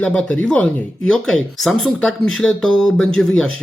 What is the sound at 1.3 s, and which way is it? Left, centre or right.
Speech, centre.